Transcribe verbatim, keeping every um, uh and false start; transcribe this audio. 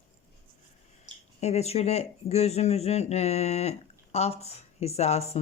Evet, şöyle gözümüzün e, alt hizasında.